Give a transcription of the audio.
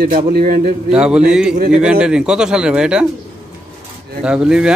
Double E ব্যান্ডের। Double E ব্যান্ডের ring. কত সালের ভাই এটা? Double E.